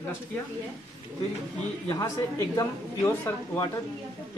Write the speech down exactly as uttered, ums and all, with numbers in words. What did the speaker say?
नष्ट किया। फिर ये यहाँ से एकदम pure sir water.